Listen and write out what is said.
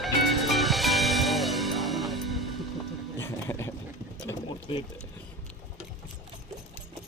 หมดติด